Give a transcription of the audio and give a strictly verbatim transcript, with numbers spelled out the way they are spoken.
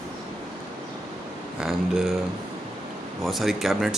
And बहुत सारी cabinets.